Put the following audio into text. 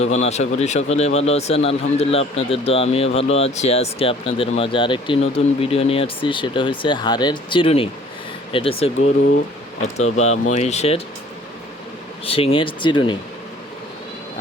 তখন আশা করি সকলে ভালো আছেন। আলহামদুলিল্লাহ, আপনাদের তো আমিও ভালো আছি। আজকে আপনাদের মাঝে আরেকটি নতুন ভিডিও নিয়ে আসছি, সেটা হচ্ছে হাড়ের চিরুনি। এটা হচ্ছে গরু অথবা মহিষের শিঙের চিরুনি।